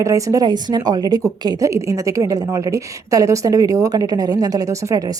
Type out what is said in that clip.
റൈസിന്റെ rice ഞാൻ already cook ചെയ്ത്, ഇത് ഇന്നത്തേക്ക് വേണ്ടിയല്ല, ഞാൻ ഓൾറെഡി തലേദിവസത്തിന്റെ വീഡിയോ കണ്ടിട്ടുണ്ടായിരുന്നു. ഞാൻ തലേദിവസം ഫ്രൈഡ് റൈസ്.